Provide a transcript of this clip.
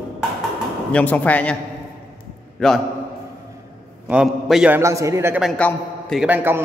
Nhôm song pha nha. Rồi bây giờ em Lân sẽ đi ra cái ban công. Thì cái ban công.